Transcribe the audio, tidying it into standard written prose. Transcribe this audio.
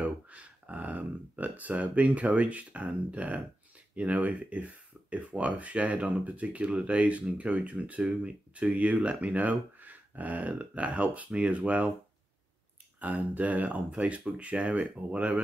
But be encouraged, and you know, if what I've shared on a particular day is an encouragement to you, let me know. That helps me as well. And on Facebook, share it.